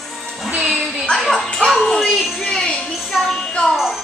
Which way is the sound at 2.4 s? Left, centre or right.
Centre.